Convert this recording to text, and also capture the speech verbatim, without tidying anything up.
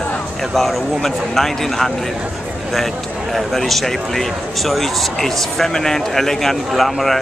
About a woman from nineteen hundred that uh, very shapely. So it's, it's feminine, elegant, glamorous.